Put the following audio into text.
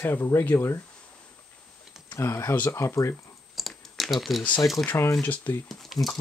Have a regular, how does it operate without the cyclotron, just the